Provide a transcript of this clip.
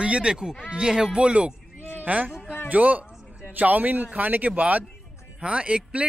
ये देखो, ये है वो लोग हैं जो चाउमीन खाने के बाद हाँ एक प्लेट।